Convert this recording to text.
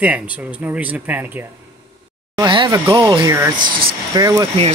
Thin, so there's no reason to panic yet. I have a goal here. It's just bear with me.